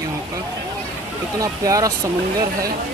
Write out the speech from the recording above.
यहाँ का कितना प्यारा समंदर है।